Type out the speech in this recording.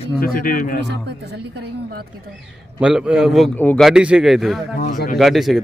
CCTV में। सबको तसल्ली करेंगे बात की तो। मतलब वो गाड़ी से गए थे? गाड़ी से गए।